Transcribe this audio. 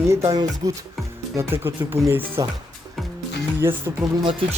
Nie dają zgód na tego typu miejsca. I jest to problematyczne.